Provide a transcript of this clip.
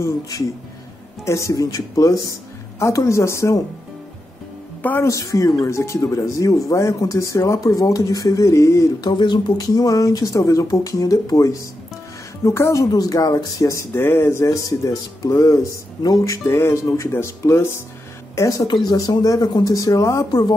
S20, S20 Plus, a atualização para os firmwares aqui do Brasil vai acontecer lá por volta de fevereiro, talvez um pouquinho antes, talvez um pouquinho depois. No caso dos Galaxy S10, S10 Plus, Note 10, Note 10 Plus, essa atualização deve acontecer lá por volta